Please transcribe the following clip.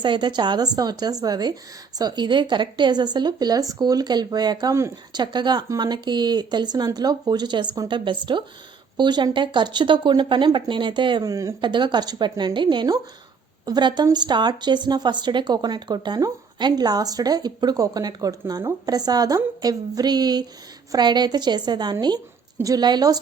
అయితే చాదస్తం వచ్చేస్తుంది. సో ఇదే కరెక్ట్ ఏజ్ అసలు. పిల్లలు స్కూల్కి వెళ్ళిపోయాక చక్కగా మనకి తెలిసినంతలో పూజ చేసుకుంటే బెస్ట్. పూజ అంటే ఖర్చుతో కూడిన పనే, బట్ నేనైతే పెద్దగా ఖర్చు పెట్టనండి. నేను వ్రతం స్టార్ట్ చేసిన first day coconut కొట్టాను and last day ఇప్పుడు కోకోనట్ కొడుతున్నాను. ప్రసాదం ఎవ్రీ ఫ్రైడే అయితే చేసేదాన్ని. జూలైలో.